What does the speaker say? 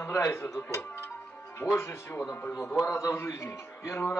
Нравится этот торт. Больше всего нам повезло два раза в жизни. Первый раз.